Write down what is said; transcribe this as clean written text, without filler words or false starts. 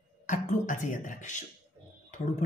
આટલું આજે યાદ રાખીશું. થોડું.